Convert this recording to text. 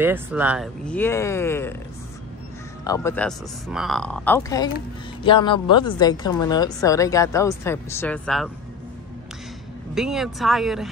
Best life, yes. Oh, but that's a small. Okay. Y'all know Mother's Day coming up, so they got those type of shirts out. Being tired.